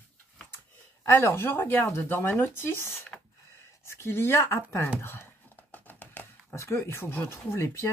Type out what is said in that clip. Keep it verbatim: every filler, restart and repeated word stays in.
Alors, je regarde dans ma notice ce qu'il y a à peindre. Parce qu'il faut que je trouve les pièces.